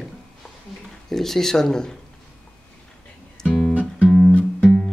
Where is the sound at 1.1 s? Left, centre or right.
Centre.